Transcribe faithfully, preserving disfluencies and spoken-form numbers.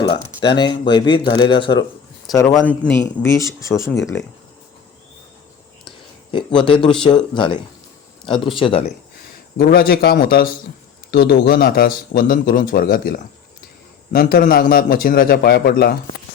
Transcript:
त्याने भयभीत झालेल्या सर्व सर्वांनी विष शोषून घेतले व ते दृश्य झाले अदृश्य झाले. गरुडाचे काम होताच तो दोघं नाथास वंदन करून स्वर्गात गेला. नंतर नागनाथ मच्छिंद्राच्या पाया पडला.